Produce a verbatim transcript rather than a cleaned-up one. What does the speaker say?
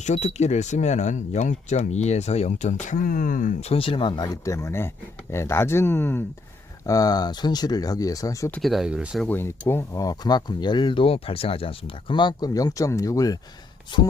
쇼트키를 쓰면은 영 점 이에서 영 점 삼 손실만 나기 때문에 예, 낮은 어, 손실을 하기 위해서 쇼트키 다이오드를 쓰고 있고 어, 그만큼 열도 발생하지 않습니다. 그만큼 영 점 육을 소모